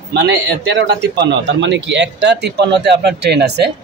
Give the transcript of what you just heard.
মানে 13টা 53, তার মানে কি 1টা 53-তে আপনার ট্রেন আছে।